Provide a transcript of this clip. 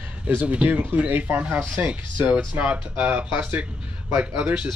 Is that we do include a farmhouse sink. So it's not plastic like others. It's